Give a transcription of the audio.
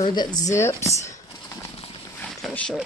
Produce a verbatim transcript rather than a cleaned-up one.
That zips. Try to show it.